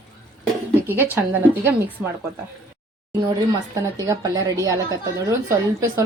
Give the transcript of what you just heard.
ಇದಕ್ಕೀಗ ಚಂದನತಿಗ mix ಮಾಡ್ಕೋತ ನೋಡ್ರಿ. ಮಸ್ತನತಿಗ ಪಲ್ಯ ರೆಡಿ ಆಗ್ಲಕತ್ತದ ನೋಡ್ರಿ. ಒಂದು ಸ್ವಲ್ಪ ಸ್ವಲ್ಪ.